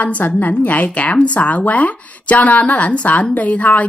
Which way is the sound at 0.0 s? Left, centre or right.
Left.